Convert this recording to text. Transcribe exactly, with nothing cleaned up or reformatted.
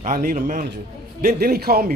I need a manager. Then, then he called me.